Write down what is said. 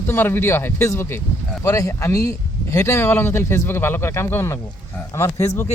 তোমার ভিডিও হয় ফেসবুকে। পরে আমি সেই টাইমে ভাবলাম যে তাহলে ফেসবুকে ভালো করে কাম করার লাগবো। আমার ফেসবুকে।